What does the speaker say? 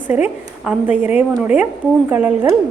சரி அந்த இறைவனுடைய பூங்கழல்கள்.